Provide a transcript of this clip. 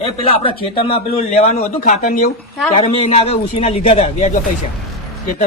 એ પેલા આપણા ખેતરમાં પેલું લેવાનું હતું ખાતર ને એવું, ત્યારે મેં એના આગળ ઉછીના લીધા હતા વ્યાજવા પૈસા ખેતર.